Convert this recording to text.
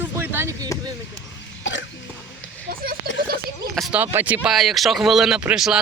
Даніка і Гриника. А стоп, а типа, якщо хвилина пройшла,